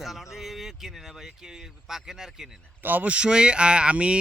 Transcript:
কেনে না ভাই, পাকে না আর কেনে না। তো অবশ্যই আমি।